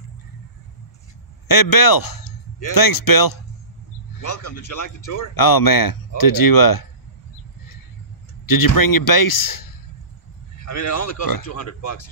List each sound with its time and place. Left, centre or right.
1.5 s speech: left
8.5 s speech: left